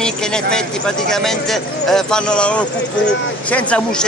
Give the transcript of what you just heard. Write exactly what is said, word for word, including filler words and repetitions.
Che in effetti praticamente eh, fanno la loro pupù senza musica.